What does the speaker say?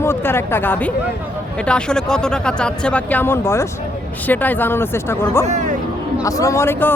চমৎকার একটা গাভী, এটা আসলে কত টাকা চাচ্ছে বা কেমন বয়স সেটাই জানানোর চেষ্টা করব। আসসালামু আলাইকুম।